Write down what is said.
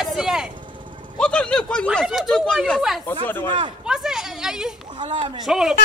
Yɛ. Wotɔ ne kɔ US, wotɔ kɔ US. Ɔsɛ ɔde wa. Wɔsɛ ɛyi. Sɔwɔlɔ.